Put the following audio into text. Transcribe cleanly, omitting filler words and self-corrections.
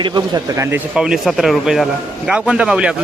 बघू शकता कांद्याचे 6.75 रुपये झाला. गाव कोणता माऊली आपलं?